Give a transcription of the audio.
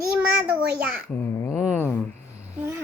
ดีมากเลยอ่ะ อืม